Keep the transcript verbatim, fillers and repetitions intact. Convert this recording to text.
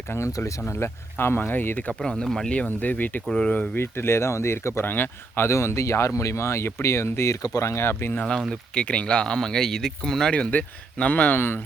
இருக்காங்கன்னு சொல்லி சொன்னேன்ல. ஆமாங்க, இதுக்கப்புறம் வந்து மல்லியை வந்து வீட்டுக்குள் வீட்டிலே தான் வந்து இருக்க போகிறாங்க. அதுவும் வந்து யார் மூலிமா எப்படி வந்து இருக்க போகிறாங்க அப்படின்னலாம் வந்து கேட்குறீங்களா? ஆமாங்க, இதுக்கு முன்னாடி வந்து நம்ம.